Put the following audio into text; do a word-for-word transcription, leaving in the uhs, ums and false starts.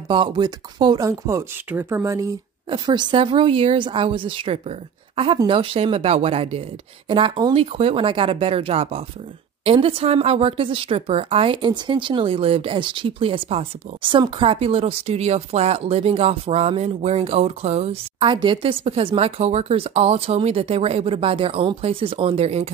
Bought with quote unquote stripper money. For several years, I was a stripper. I have no shame about what I did, and I only quit when I got a better job offer. In the time I worked as a stripper, I intentionally lived as cheaply as possible. Some crappy little studio flat, living off ramen, wearing old clothes. I did this because my coworkers all told me that they were able to buy their own places on their income.